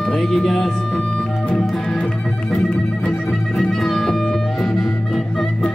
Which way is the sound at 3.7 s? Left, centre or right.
Centre.